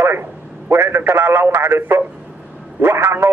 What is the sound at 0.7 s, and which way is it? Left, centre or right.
Speech, right.